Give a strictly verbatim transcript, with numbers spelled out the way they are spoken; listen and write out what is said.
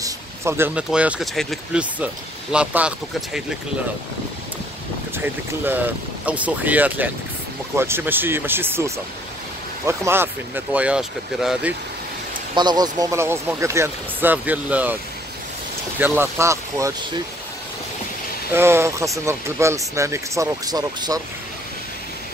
Ça veut dire ال nettoyage كتحيد لك plus la tartre وكتحيد لك ال... كتحيد لك الاوسوخيات اللي عندك في فمك، وهادشي ماشي ماشي السوسه، راكم عارفين ال nettoyage كدير هادي. Malheureusement malheureusement قالت لي عندك بزاف ديال ديال la tartre وهادشي، آه خاصني نرد البال سناني كثر وكثر وكثر.